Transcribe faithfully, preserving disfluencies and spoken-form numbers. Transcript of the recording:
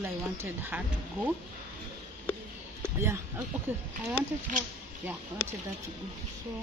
I wanted her to go. Yeah, okay. I wanted her. Yeah, I wanted her to go. So.